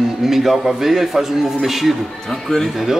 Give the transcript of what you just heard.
mingau com aveia e faz um ovo mexido. Tranquilo, hein? Entendeu?